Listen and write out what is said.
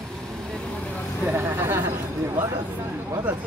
いや、まだまだ。